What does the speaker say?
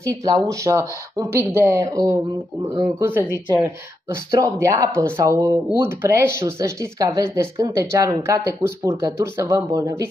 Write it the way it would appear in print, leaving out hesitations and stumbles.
La ușă un pic de, cum se zice, strop de apă sau ud preșu, să știți că aveți de scântece aruncate cu spurcături să vă îmbolnăviți.